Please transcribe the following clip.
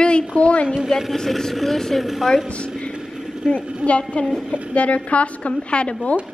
Really cool, and you get these exclusive parts that are cross compatible.